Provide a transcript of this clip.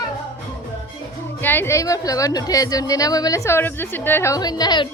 Guys, এই মোৰ ভ্লগত নুঠে। যোনদিনা মই বোলে সৌৰভ যোশীৰ দৰে হওঁ, সেইদিনাহে।